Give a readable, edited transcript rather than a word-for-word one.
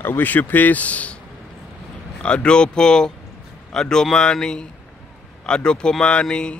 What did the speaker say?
I wish you peace. A dopo, a domani, a dopomani.